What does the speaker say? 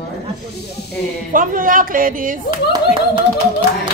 And From New York, ladies.